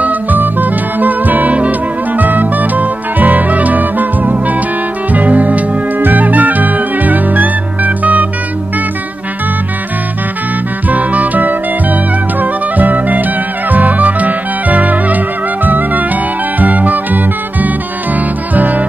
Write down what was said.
(no speech)